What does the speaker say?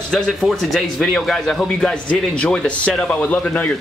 Does it for today's video, guys. I hope you guys did enjoy the setup. I would love to know your